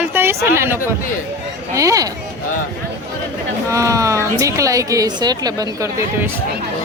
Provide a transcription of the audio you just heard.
હાલતા હશે ને એના ઉપર. હે હા, બીક લાગી ગઈ છે એટલે બંધ કરી દીધું છે.